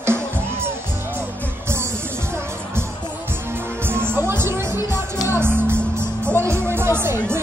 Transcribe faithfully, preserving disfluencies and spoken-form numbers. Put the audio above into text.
I want you to repeat after us. I want to hear everybody say,